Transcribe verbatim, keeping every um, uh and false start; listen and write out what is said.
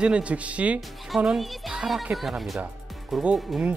만지는 즉시 혀는 파랗게 변합니다. 그리고 음.